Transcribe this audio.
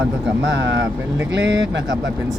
เพิ่นก็มาเป็นเล็กๆนะครับมาเป็น